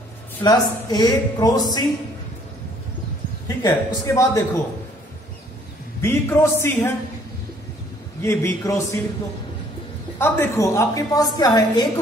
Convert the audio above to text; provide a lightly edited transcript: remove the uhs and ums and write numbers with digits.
Plus A cross C, ठीक है। उसके बाद देखो बी क्रॉस सी है, ये बी क्रॉस सी लिख दो। अब देखो आपके पास क्या है, ए।